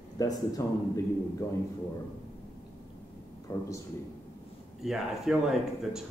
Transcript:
That's the tone that you were going for purposefully. Yeah, I feel like the